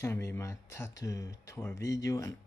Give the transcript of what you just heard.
Gonna be my tattoo tour video, and